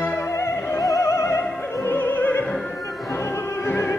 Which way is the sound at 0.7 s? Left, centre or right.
Left.